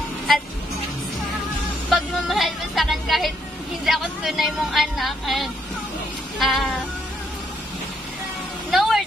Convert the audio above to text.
At pagmamahal mo sa akin kahit hindi ako tunay mong anak. And no words.